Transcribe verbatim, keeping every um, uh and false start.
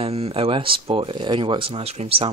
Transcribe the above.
O S, but it only works on Ice Cream Sandwich.